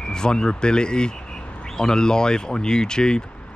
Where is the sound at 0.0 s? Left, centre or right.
Centre.